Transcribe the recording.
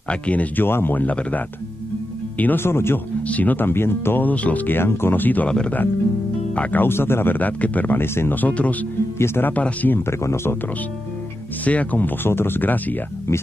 A quienes yo amo en la verdad. Y no solo yo, sino también todos los que han conocido la verdad, a causa de la verdad que permanece en nosotros y estará para siempre con nosotros. Sea con vosotros gracia, misericordia.